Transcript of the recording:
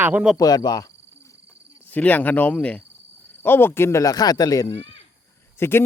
เพิ่นบ่เปิดบ่ สิเลี้ยงขนมนี่ โอ้ บ่กินดอกล่ะ คาแต่เล่น สิกิน